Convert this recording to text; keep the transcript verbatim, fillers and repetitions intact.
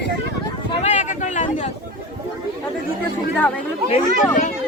সবাই এক এক করে লাইন দিয়ে আসবে, তাতে দিতে সুবিধা হবে। এগুলো কি?